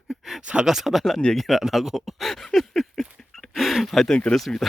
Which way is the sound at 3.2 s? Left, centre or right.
Centre.